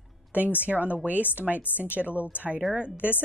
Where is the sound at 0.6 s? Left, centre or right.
Right.